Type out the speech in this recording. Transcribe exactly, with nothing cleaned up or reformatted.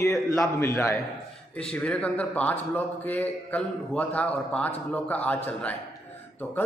ये लाभ मिल रहा है? इस शिविर के अंदर पांच ब्लॉक के कल हुआ था और पांच ब्लॉक का आज चल रहा है। तो कल।